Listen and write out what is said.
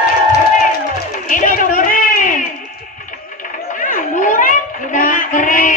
Hidup duren. Ah, duren. Udah keren.